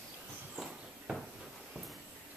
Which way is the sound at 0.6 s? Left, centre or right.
Centre.